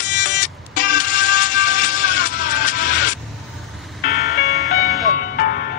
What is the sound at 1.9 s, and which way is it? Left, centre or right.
Music, left.